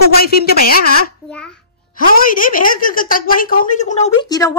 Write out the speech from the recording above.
Quay phim cho mẹ hả? Dạ. Thôi để mẹ quay con đi chứ con đâu biết gì đâu.